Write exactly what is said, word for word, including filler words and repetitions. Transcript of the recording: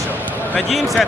Надіємося.